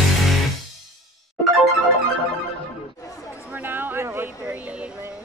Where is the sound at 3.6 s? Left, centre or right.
Right.